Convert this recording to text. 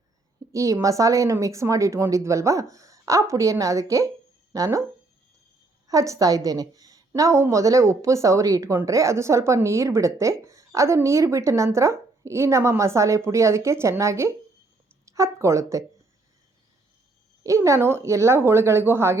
ಈ ಮಸಾಲೆಯನ್ನು ಮಿಕ್ಸ್ ಮಾಡಿ ಇಟ್ಕೊಂಡಿದ್ವಲ್ವ, ಆ ಪುಡಿಯನ್ನು ಅದಕ್ಕೆ ನಾನು ಹಚ್ತಾ ಇದ್ದೇನೆ. ನಾವು ಮೊದಲೇ ಉಪ್ಪು ಸವರಿ ಇಟ್ಕೊಂಡ್ರೆ ಅದು ಸ್ವಲ್ಪ ನೀರು ಬಿಡುತ್ತೆ. ಅದು ನೀರು ಬಿಟ್ಟ ನಂತರ ಈ ನಮ್ಮ ಮಸಾಲೆ ಪುಡಿ ಅದಕ್ಕೆ ಚೆನ್ನಾಗಿ ಹತ್ಕೊಳ್ಳುತ್ತೆ. ಈಗ ನಾನು ಎಲ್ಲ ಹೋಳುಗಳಿಗೂ ಹಾಗೆ.